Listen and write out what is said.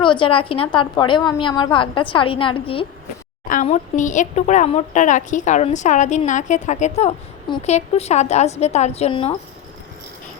রোজা রাখি না, তারপরেও আমি আমার ভাগটা ছাড়ি না আর কি। আমট নিই, একটু করে আমটটা রাখি, কারণ সারাদিন না খেয়ে থাকে তো মুখে একটু স্বাদ আসবে তার জন্য।